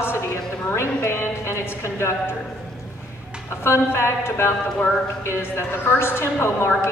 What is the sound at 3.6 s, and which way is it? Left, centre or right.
A woman's voice, left.